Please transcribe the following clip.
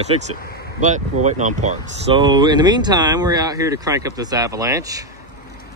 Fix it. But we're waiting on parts. So in the meantime, we're out here to crank up this Avalanche.